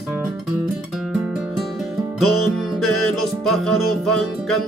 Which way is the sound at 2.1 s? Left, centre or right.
Centre.